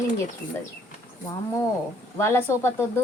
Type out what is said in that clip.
చేస్తుంది అది. వామ్మో, వాళ్ళ సోపతొద్దు.